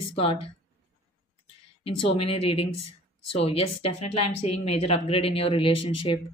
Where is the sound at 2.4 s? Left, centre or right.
Centre.